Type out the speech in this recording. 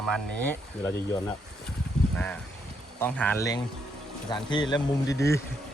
มาณนี้ เดี๋ยวเราจะโยนแล้ว นะ ต้องหาเล็งสถานที่และมุมดี